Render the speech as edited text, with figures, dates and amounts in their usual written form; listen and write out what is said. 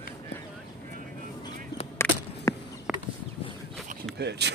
Fucking pitch.